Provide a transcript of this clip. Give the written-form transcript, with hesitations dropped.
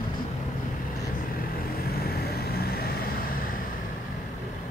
(no speech)